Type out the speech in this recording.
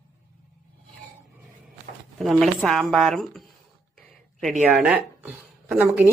അപ്പം നമ്മുടെ സാമ്പാറും റെഡിയാണ്. അപ്പം നമുക്കിനി.